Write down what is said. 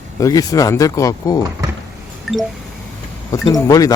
여기 있으면 안 될 것 같고 어떻게든 멀리.